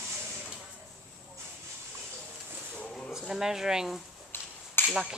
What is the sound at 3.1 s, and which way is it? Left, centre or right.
Speech, centre.